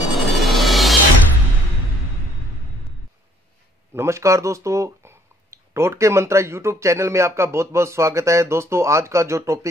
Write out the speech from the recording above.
नमस्कार दोस्तों, टोटके मंत्रा YouTube channel में आपका बहुत बहुत स्वागत है। दोस्तों आज का जो टॉपिक